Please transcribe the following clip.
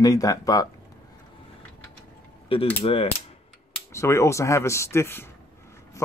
Need that, but it is there. So we also have a stiff.